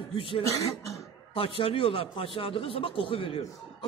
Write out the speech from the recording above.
Hücreleri parçalıyorlar. Parçaladığı zaman koku veriyor.